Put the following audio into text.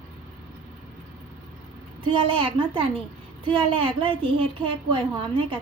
เทื่อแรกเนาะจ้ะนี่ เทื่อแรกเลยที่เฮ็ดเค้กกล้วยหอมในกระ